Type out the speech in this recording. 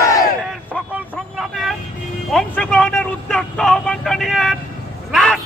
সকল সংগ্রামে অংশগ্রহণের উদ্দেশ্য আহ্বান জানিয়ে।